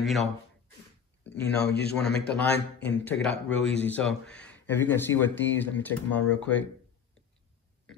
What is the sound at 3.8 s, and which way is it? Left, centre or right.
Speech, centre.